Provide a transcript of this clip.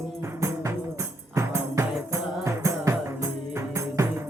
বন্ধু আমায় কাঁদালি।